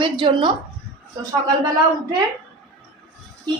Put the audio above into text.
জন্য। তো সকালবেলা উঠে কি